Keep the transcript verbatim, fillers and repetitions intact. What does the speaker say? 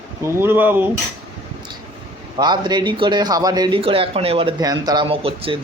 কুকুর বাবু ভাত রেডি করে, খাবার রেডি করে এখন এবারে ধ্যান তাড়ামো করছে।